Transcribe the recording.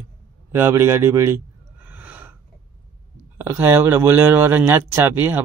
આપણી ગાડી પડી. આખા આપણે બોલેરો વાળા ન્યા જ છાપી.